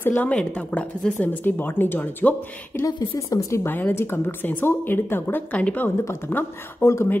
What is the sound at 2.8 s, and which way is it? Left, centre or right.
A woman's voice, left.